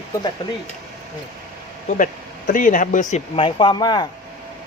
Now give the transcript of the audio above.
ตัวแบตเตอรี่ ตัวแบตเตอรี่นะครับเบอร์10หมายความว่า